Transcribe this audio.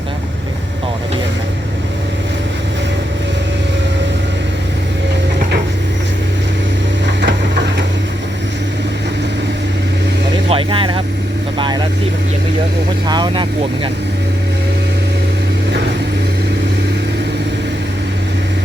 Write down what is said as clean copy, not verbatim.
นะครับต่อทะเบียนนะ ตอนนี้ถอยง่ายแล้วครับ สบายแล้วที่มันเอียงไม่เยอะโอ้เมื่อเช้าน่ากลัวเหมือนกัน